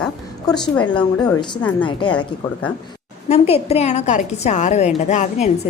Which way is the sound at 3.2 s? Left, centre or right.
Left.